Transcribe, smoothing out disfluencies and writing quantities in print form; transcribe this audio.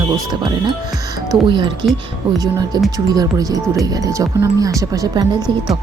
বসতে পারে না। তো ওই আর কি, ওই জন্য আর কি আমি চুড়িদার পরে যাই দূরে গেলে। যখন আমি আশেপাশে প্যান্ডেল দেখি তখন।